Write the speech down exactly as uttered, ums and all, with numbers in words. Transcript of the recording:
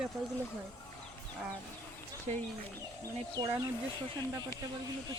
ব্যাপারগুলো হয়। আর সেই মানে পোড়ানোর যে শ্মশান ব্যাপার ট্যাপারগুলো তো।